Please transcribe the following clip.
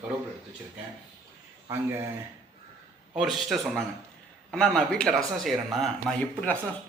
கருவேப்பிலை எடுத்து வச்சுருக்கேன். அங்கே ஒரு சிஸ்டர் சொன்னாங்க, அண்ணா நான் வீட்டில் ரசம் செய்கிறேன்னா நான் எப்படி ரசம்